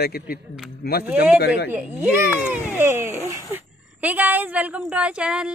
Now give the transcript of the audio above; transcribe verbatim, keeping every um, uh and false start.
कितनी मस्त जंप करेगा ये। Hey guys, welcome to our channel.